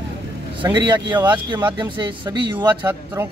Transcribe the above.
संगरिया की आवाज़ के माध्यम से सभी युवा छात्रों।